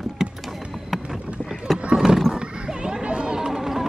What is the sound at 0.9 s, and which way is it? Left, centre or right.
Boat, centre.